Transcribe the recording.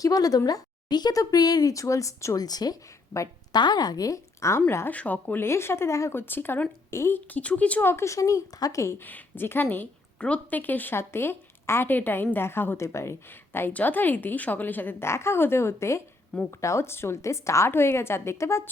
কি বলো তোমরা? দিকে তো প্রিয় রিচুয়ালস চলছে, বাট তার আগে আমরা সকলের সাথে দেখা করছি, কারণ এই কিছু কিছু অকেশনই থাকে যেখানে প্রত্যেকের সাথে at a time দেখা হতে পারে। তাই যথারীতি সকলের সাথে দেখা হতে হতে মুখটাও চলতে স্টার্ট হয়ে গেছে। আর দেখতে পাচ্ছ।